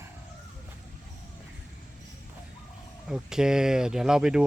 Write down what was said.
โอเค เดี๋ยวเราไปดู